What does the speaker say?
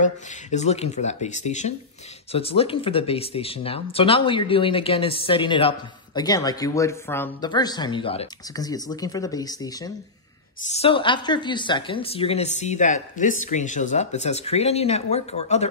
is looking for that base station. So it's looking for the base station now. So now what you're doing again is setting it up again like you would from the first time you got it. So you can see it's looking for the base station. So after a few seconds, you're gonna see that this screen shows up. It says create a new network or other